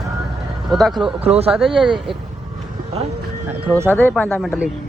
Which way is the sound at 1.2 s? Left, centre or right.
Right.